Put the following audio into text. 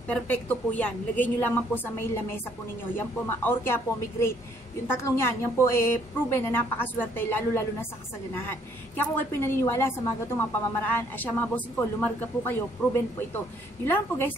Perpekto po yan. Lagay nyo lamang po sa may lamesa po ninyo. Yan po, or kaya pomegranate. Yung tatlong yan, yan po eh proven na napakaswerte, lalo-lalo na sa kasaganahan. Kaya kung kayo po naniniwala sa mga ganitong mga pamamaraan, asya mga bossing ko, lumarga po kayo, proven po ito. Yun lang po guys.